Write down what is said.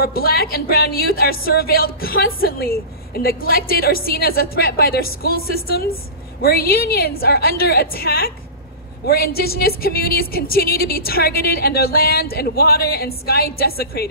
Where black and brown youth are surveilled constantly and neglected or seen as a threat by their school systems, where unions are under attack, where indigenous communities continue to be targeted and their land and water and sky desecrated.